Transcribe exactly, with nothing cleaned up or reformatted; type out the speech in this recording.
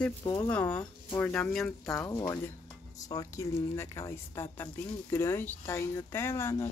Cebola, ó, ornamental, olha. Só que linda que ela está, tá bem grande, tá indo até lá na